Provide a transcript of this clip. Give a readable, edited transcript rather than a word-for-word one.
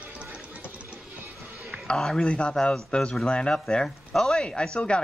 Oh, I really thought those would land up there. Oh wait, I still got